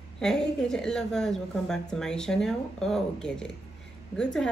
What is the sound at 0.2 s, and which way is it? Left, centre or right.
A woman's voice, centre.